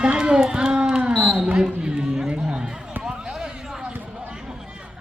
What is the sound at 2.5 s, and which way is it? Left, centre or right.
Run, centre.